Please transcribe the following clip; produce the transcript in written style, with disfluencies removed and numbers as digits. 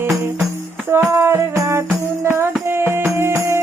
स्वर्गातून.